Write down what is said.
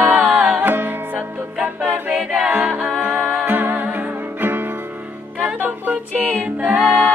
Satukan perbedaan, katong pung cinta.